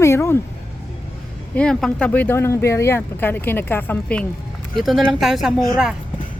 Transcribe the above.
Mayroon. Yan, pangtaboy daw ng beer yan pagka kayo nagkakamping. Dito na lang tayo sa mura.